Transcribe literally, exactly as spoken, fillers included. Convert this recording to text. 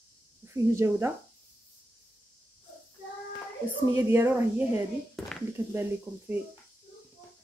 وفيه الجودة. والسميه ديالو راه هي هذه اللي كتبان لكم في.